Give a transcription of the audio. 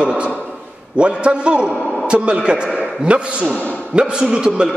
ولتنظر ትመልከት፣ ነፍሱ ነፍስ ሁሉ ትመልከት።